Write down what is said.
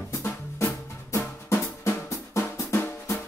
(no speech)